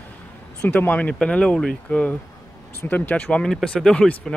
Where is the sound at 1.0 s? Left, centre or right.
Centre.